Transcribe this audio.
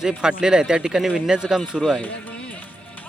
जे फाटलेलं आहे त्या ठिकाणी विणण्याचं काम सुरू आहे.